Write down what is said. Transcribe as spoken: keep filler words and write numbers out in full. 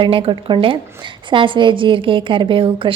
ಒಗ್ಗರಣೆ ಕೊಟ್ಕೊಂಡೆ. ಸಾಸಿವೆ, ಜೀರಿಗೆ, ಕರಿಬೇವು ಕ್ರಷ್.